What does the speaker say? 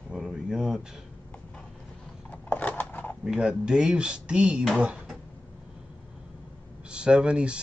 What do we got? We got Dave Stieb, 76.